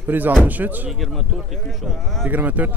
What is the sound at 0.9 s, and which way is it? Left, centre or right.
Speech, centre.